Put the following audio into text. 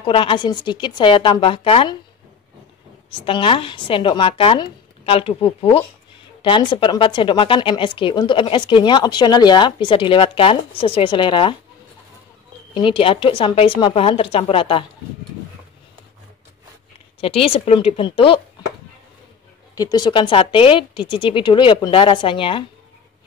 Kurang asin sedikit, saya tambahkan setengah sendok makan kaldu bubuk dan 1/4 sendok makan MSG. Untuk MSG-nya opsional ya, bisa dilewatkan sesuai selera. Ini diaduk sampai semua bahan tercampur rata. Jadi sebelum dibentuk, ditusukkan sate, dicicipi dulu ya Bunda rasanya.